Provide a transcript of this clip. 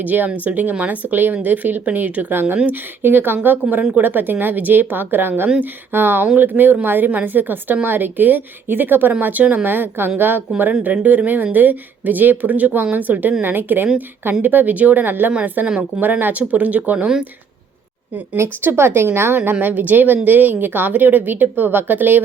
விஜய் அப்படின்னு சொல்லிட்டு இங்கே மனசுக்குள்ளேயே வந்து ஃபீல் பண்ணிட்டு இருக்கிறாங்க. இங்கே கங்கா குமரன் கூட பார்த்தீங்கன்னா விஜயை பார்க்குறாங்க. அவங்களுக்குமே ஒரு மாதிரி மனசு கஷ்டமாக இருக்குது. இதுக்கப்புறமாச்சும் நம்ம கங்கா குமரன் ரெண்டு பேருமே வந்து விஜயை புரிஞ்சுக்குவாங்கன்னு சொல்லிட்டு நினைக்கிறேன். கண்டிப்பாக விஜயோட நல்ல மனசை நம்ம குமரனாச்சும் புரிஞ்சுக்கணும். நெக்ஸ்ட்டு பார்த்தீங்கன்னா நம்ம விஜய் வந்து இங்கே காவேரியோட வீட்டு பக்கத்துலேயே.